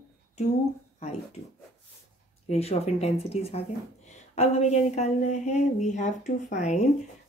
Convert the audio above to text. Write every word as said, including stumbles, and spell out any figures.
two I two. Ratio of intensities आ गया। अब हमें क्या निकालना है? We have to find.